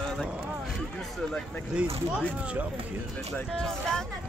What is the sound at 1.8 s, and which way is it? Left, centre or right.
Speech, centre.